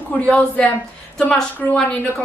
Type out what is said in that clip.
Kurioze të ma shkruani në.